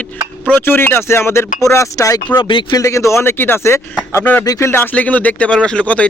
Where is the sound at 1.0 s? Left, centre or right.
Left.